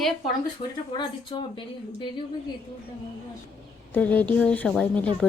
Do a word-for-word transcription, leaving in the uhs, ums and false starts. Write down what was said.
পরমকে শরীরটা পড়া দিচ্ছ, বেরিয়ে বেরিয়ে কি? তো রেডি হয়ে সবাই মিলে।